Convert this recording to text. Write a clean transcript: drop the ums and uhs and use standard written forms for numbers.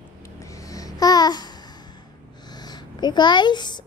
Oke guys.